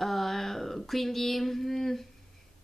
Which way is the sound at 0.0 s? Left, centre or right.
Centre.